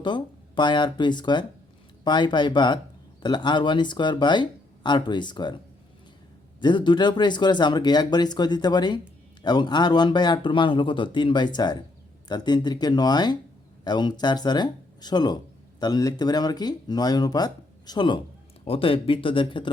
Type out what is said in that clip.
কত? Pi r two square. Pi pi বাদ, তাহলে r one square by r two square. যেহেতু দুটার উপরে স্কোয়ার আছে, আমরা কি একবার স্কোয়ার দিতে পারি। এবং আর ওয়ান বাই আর টুর মান হলো কত? 3/4। তাহলে তিন তিরিকে 9 এবং চার চারে 16। তাহলে লিখতে পারি আমরা কি? 9:16। অতএব বৃত্তদ্বয়ের ক্ষেত্র।